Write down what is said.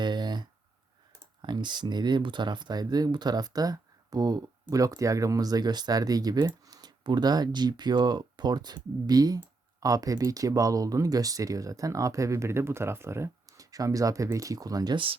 Hangisindeydi? Bu taraftaydı. Bu tarafta bu blok diyagramımızda gösterdiği gibi burada GPIO port B APB2'ye bağlı olduğunu gösteriyor zaten. APB1 de bu tarafları. Şu an biz APB2'yi kullanacağız.